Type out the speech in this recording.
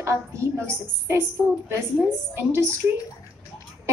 Of the most successful business industry.